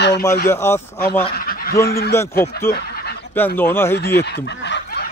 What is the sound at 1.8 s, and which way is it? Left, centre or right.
Speech, left.